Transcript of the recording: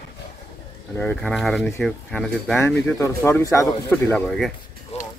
अनि अहिले खाना खाएर निस्क्यो। खाना चाहिँ दामी थियो, तर सर्भिस आज कस्तो ढिला भयो क्या।